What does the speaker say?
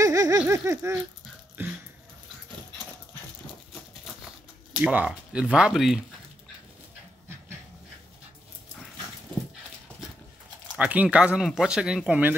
E olha lá, ele vai abrir. Aqui em casa não pode chegar encomenda.